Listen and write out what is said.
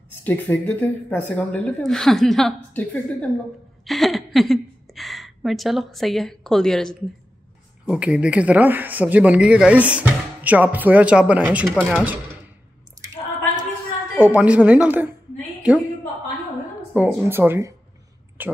Stick फेंक देते हैं, पैसे कम ले लेते हैं हम। स्टिक फेंक देते हैं हम लोग। बट चलो सही है, खोल दिया रजत ने। ओके देखिए ज़रा सब्जी बन गई है गाइस। चाप, सोया चाप बनाए हैं शिल्पा ने आज। ओ पानी इसमें नहीं डालते? नहीं, क्यों? पानी हो गया ना। ओ सॉरी।